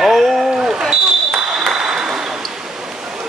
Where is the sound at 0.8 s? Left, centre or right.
Centre.